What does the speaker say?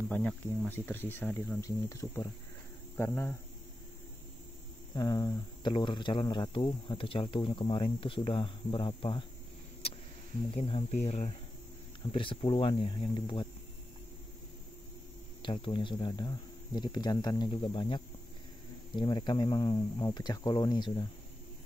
Banyak yang masih tersisa di dalam sini itu super, karena telur calon ratu atau caltunya kemarin itu sudah berapa, mungkin hampir 10-an ya yang dibuat. Caltunya sudah ada, jadi pejantannya juga banyak. Jadi mereka memang mau pecah koloni sudah.